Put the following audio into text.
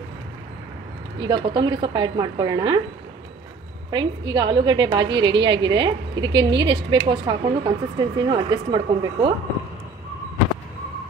ಈಗ ಕೊತ್ತಂಬರಿ ಸೊಪ್ಪು ಆ್ಯಡ್ ಮಾಡ್ಕೊಳ್ಳೋಣ. ಫ್ರೆಂಡ್ಸ್, ಈಗ ಆಲೂಗಡ್ಡೆ ಬಾಜಿ ರೆಡಿಯಾಗಿದೆ. ಇದಕ್ಕೆ ನೀರು ಎಷ್ಟು ಬೇಕೋ ಅಷ್ಟು ಹಾಕ್ಕೊಂಡು ಕನ್ಸಿಸ್ಟೆನ್ಸಿನೂ ಅಡ್ಜಸ್ಟ್ ಮಾಡ್ಕೊಬೇಕು.